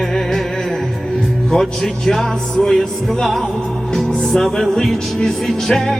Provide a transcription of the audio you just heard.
Хоч життя своє склав за величність і честь.